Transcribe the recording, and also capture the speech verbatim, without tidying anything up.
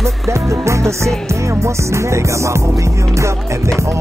Looked at the brother, said, damn, what's next? They got my homie hemmed up and they all.